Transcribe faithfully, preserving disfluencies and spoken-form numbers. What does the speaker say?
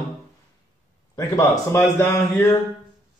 Think about it. Somebody's down here.